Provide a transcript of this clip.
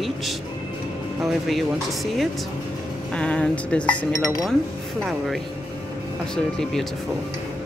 Beach, however you want to see it. And there's a similar one, flowery, absolutely beautiful.